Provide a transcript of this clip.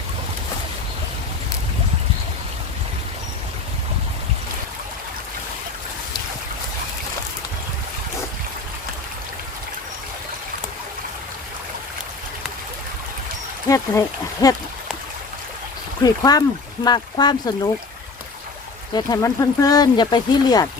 เฮ็ดให้เฮ็ด คุยความมักความสนุก เฮ็ดให้มันเพลินๆอย่าไปซีเรียส